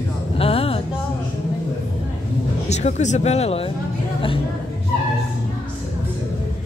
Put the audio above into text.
A. Viš kako je zabelelo je.